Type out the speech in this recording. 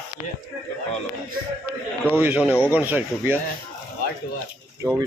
2459 રૂપિયા. 24.